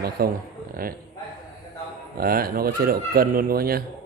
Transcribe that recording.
Bằng không. Đấy. Đấy, nó có chế độ cân luôn các bác nhá.